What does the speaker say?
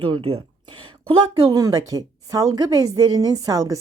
Diyor. Kulak yolundaki salgı bezlerinin salgısı.